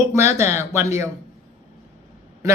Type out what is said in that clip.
แม้แต่วันเดียว